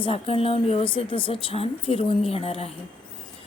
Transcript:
झाकण लावून व्यवस्थित असं छान फिरवून घेणार आहे.